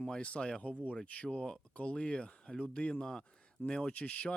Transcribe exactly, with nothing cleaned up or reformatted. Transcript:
Ісая говорить, що коли людина не очищає.